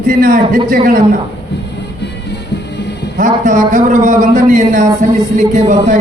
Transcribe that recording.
ಹೆಜ್ಜೆಗಳನ್ನ ಹಾಕ್ತಾ ಗೌರವ ವಂದನೆಯನ್ನ ಸಲ್ಲಿಸಲಿಕ್ಕೆ ಬರ್ತಾ.